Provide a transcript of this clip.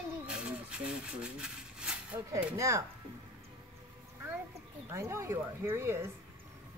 I read the Spanish version. Okay, now. I know you are. Here he is.